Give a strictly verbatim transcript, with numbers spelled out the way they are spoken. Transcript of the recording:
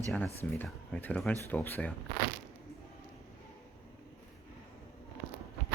않았습니다. 들어갈 수도 없어요.